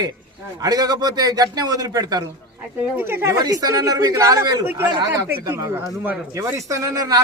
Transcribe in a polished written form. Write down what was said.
అడగకపోతే గట్నే వదిలిపెడతారు. ఎవరు ఇస్తానన్నారు మీకు 4000? ఆగు, ఆగు, పెద్దమ్మ, ఆగు. ఎవరు ఇస్తానన్నారు?